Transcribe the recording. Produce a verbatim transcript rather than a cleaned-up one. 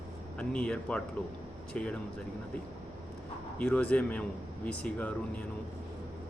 అన్ని ఏర్పాట్లు చేయడం జరిగినది. ఈరోజే మేము వీసీ గారు, నేను.